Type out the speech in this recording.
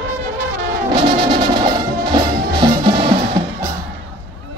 (no speech)